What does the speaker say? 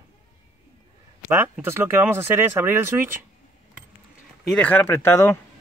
¿Va? Entonces lo que vamos a hacer es abrir el switch y dejar apretado.